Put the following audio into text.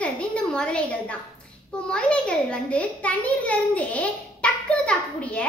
இந்த முதலைகள் தான். இப்போ முதலைகள் வந்து தண்ணீர்ல இருந்தே டக்குன்னு தாக்கக்கூடிய.